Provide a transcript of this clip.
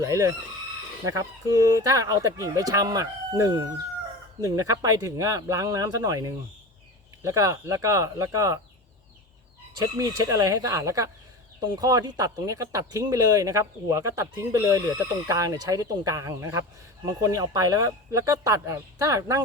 อยเลย นะครับ คือถ้าเอาแต่กิ่งไปชำอ่ะหนึ่ง หนึ่งนะครับ ไปถึงอ่ะล้างน้ำสักหน่อยหนึ่ง แล้วก็ เช็ดมีดเช็ดอะไรให้สะอาดแล้วก็ ตรงข้อที่ตัดตรงนี้ก็ตัดทิ้งไปเลยนะครับ หัวก็ตัดทิ้งไปเลยเหลือแต่ตรงกลางเนี่ยใช้ได้ตรงกลางนะครับบางคนนี่เอาไปแล้วก็ตัดอ่ะถ้านั่ง